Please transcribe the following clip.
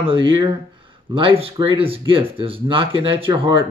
Of the year, life's greatest gift is knocking at your heart.